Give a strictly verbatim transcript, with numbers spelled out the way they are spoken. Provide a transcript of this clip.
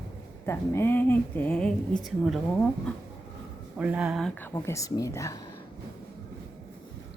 그 다음에 이제 이 층으로 올라가 보겠습니다.